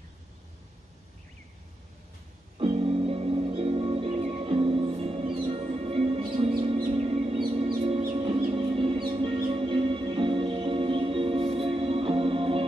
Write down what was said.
(no speech)